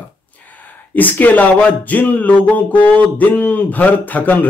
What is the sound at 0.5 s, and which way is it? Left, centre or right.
Speech, left.